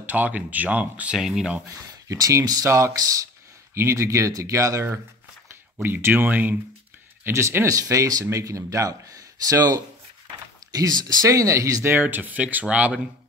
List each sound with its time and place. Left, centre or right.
0.0 s speech: right
1.1 s speech: centre
2.0 s speech: right
5.8 s speech: right
7.2 s speech: right
7.6 s speech: right
8.3 s speech: right
12.0 s speech: right